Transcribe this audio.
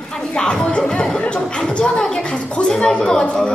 아니, 근데 아버지는 좀 안전하게 가서 고생할 네, 것 같은.